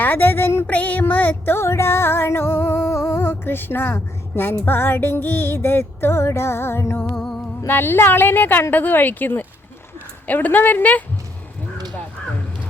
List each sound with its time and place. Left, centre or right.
0.0 s speech: left
0.7 s music: left
10.2 s speech: left